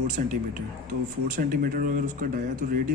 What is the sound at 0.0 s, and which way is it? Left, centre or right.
Speech, right.